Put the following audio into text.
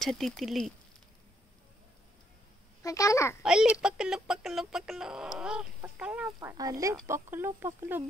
तितली। पकड़ो। अले पकलो पकलो पकलो। पकड़ो। अले पकलो पकलो।